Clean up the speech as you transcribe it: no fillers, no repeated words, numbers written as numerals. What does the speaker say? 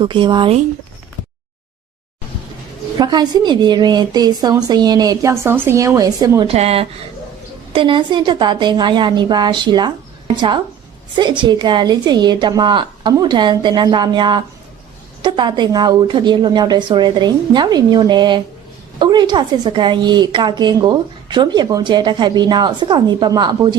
ဆိုခဲ့ပါတယ်။ရခိုင်စစ်မြေပြင်တွင်သေဆုံးစာရင်းနှင့်ပျောက်ဆုံးစာရင်းဝင်စစ်မှုထမ်းသင်တန်းဆင်းတပ်သားသစ်900နီးပါးရှိလာ6စစ်အခြေခံလေ့ကျင့်ရေးတပ်မှအမှုထမ်းသင်တန်းသားများတပ်သားသစ်5ဦးထွက်ပြေးလွတ်မြောက်တယ်ဆိုတဲ့သတင်း။မြဝတီမြို့နယ်ဥရိထစစ်စခန်း၏ကာကင်းကိုဒရုန်းဖြင့်ဗုံးကြဲတိုက်ခိုက်ပြီးနောက်စစ်ကောင်စီဘက်မှအဗိုလ်ကြီး။